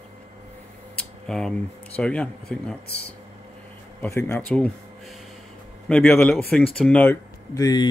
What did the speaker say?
So yeah, I think that's all. Maybe other little things to note. The